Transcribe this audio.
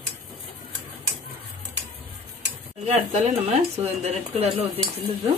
அடுத்தால நம்ம இந்த ரெட் கலர்ல ஊற்றி வச்சிருந்ததும்.